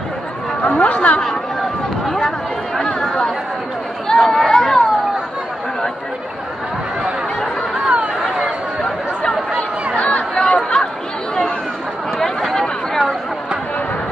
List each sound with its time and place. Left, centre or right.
0.7 s chatter: left
2.0 s chatter: centre
4.1 s chatter: centre
9.9 s chatter: left
12.2 s a sound: centre